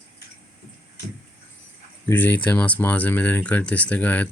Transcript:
Yüzey temas malzemelerin kalitesi de gayet.